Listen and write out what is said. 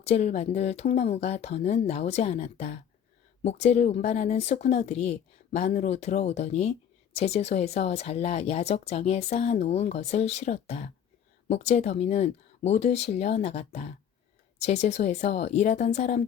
목재를 만들 통나무가 더는 나오지 않았다. 목재를 운반하는 스쿠너들이 만으로 들어오더니 제재소에서 잘라 야적장에 쌓아놓은 것을 실었다. 목재 더미는 모두 실려 나갔다. 제재소에서 일하던 사람.